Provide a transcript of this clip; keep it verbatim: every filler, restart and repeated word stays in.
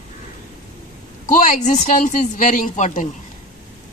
Coexistence is very important.